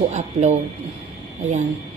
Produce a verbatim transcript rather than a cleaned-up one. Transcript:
To upload. Ayan.